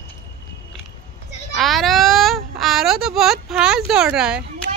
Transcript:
आरो, आरो तो बहुत फास्ट दौड़ रहा है।